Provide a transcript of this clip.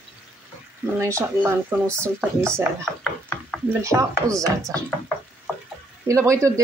نتمنى ان شاء الله نكون وصلت الرسالة. الملحة والزعتر. الا بغيتو.